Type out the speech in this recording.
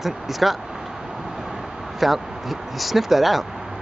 He sniffed that out.